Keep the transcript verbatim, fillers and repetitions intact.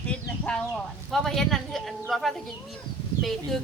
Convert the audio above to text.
ติดนะเขาอ่อน พอมาเห็นนั่นคืออันรถไฟก็จะบีบเบรกคือ